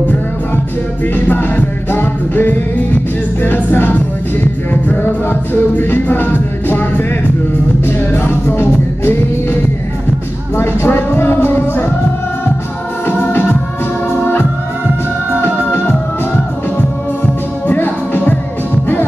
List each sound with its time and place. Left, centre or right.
1.1 s music: left
13.0 s music: left
17.7 s music: left